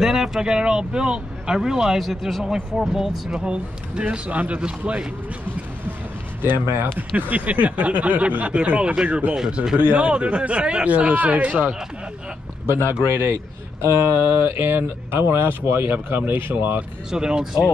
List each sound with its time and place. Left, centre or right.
0.0 s speech: centre
2.0 s speech: centre
4.1 s speech: right
6.4 s speech: right
7.0 s speech: right
9.8 s speech: right
10.0 s speech: right
12.6 s speech: left
13.7 s speech: right
16.2 s speech: right
17.1 s speech: centre